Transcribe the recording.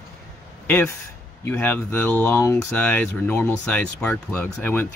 If you have the long size or normal size spark plugs, I went